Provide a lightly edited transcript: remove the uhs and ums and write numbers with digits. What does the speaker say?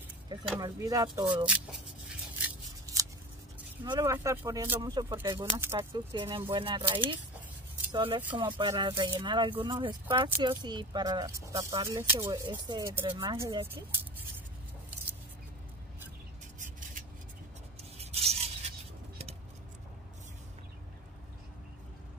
Que se me olvida todo. No le voy a estar poniendo mucho porque algunos cactus tienen buena raíz. Solo es como para rellenar algunos espacios y para taparle ese drenaje de aquí.